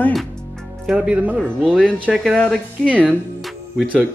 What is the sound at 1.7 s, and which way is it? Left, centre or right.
Speech, centre.